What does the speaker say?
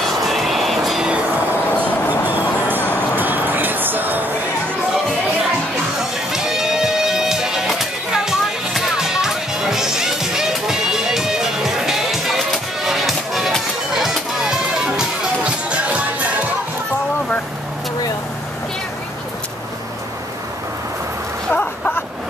Fall over. For real. Can't reach it.